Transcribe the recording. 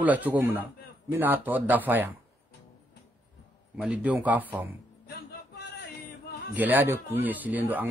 La cogo min na, n bɛna a tɔ dafa yan, malidenw k'a faamu. Gɛlɛya de kun ɲɛsilen don an.